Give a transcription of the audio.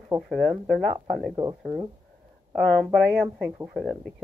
For them. They're not fun to go through, but I am thankful for them because.